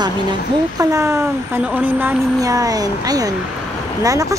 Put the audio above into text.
Sabi na, go ka lang, panoorin namin yan. Ayun, lalakas.